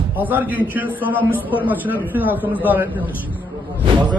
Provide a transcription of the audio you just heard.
Pazar günkü Soma Muşspor maçına bütün halkımız davetlidir. Pazar.